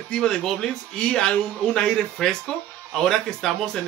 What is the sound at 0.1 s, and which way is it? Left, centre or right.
A man's voice, centre.